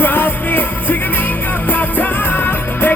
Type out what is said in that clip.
Trust me, 지금인 것 같아.